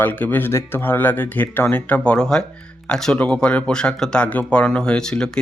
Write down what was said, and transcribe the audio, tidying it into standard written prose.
গোপালকে বেশ দেখতে ভালো লাগে, ঘেরটা অনেকটা বড় হয়। আর ছোট গোপালের পোশাকটা তো আগেও পরানো হয়েছিল।